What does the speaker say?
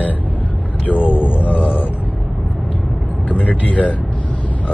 जो कम्युनिटी है।